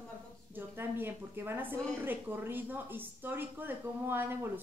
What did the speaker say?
Yo también, porque van a hacer un recorrido histórico de cómo han evolucionado.